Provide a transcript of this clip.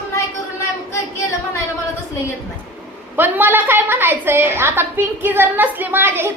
नाही करून नाही मग काय केलं म्हणायला मला तसलं येत नाही. पण मला काय म्हणायचंय, आता पिंकी जर नसली माझ्या.